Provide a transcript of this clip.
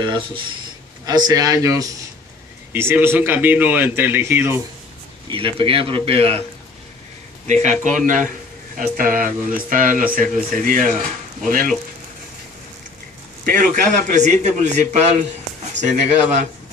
Pedazos. Hace años hicimos un camino entre el ejido y la pequeña propiedad de Jacona hasta donde está la cervecería Modelo. Pero cada presidente municipal se negaba.